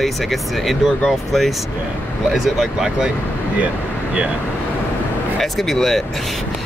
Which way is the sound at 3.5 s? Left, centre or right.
Right.